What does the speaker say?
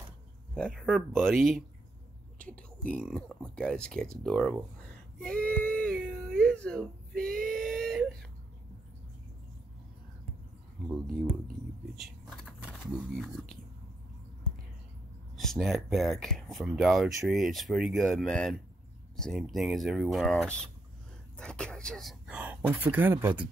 That hurt, buddy. What you doing? Oh my god, this cat's adorable. Hey, you're so bad. Boogie woogie, you bitch. Boogie woogie. Snack pack from Dollar Tree. It's pretty good, man. Same thing as everywhere else. That guy just... Oh, I forgot about the